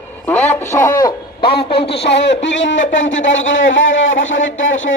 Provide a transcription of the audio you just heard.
Lab সহ বামপন্থী সহ বিভিন্ন পন্থী দলগুলো, মাওলানা ভাসানীর দল সহ।